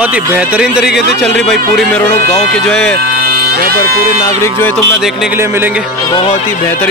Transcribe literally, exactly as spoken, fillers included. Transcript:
बहुत ही बेहतरीन तरीके से चल रही भाई पूरी मेरवणूक गांव के जो है यहाँ पर पूरे नागरिक जो है तुमने देखने के लिए मिलेंगे। बहुत ही बेहतरीन।